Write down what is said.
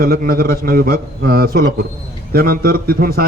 नगर रचना विभाग, सोलापूर. त्यानंतर तिथून 6.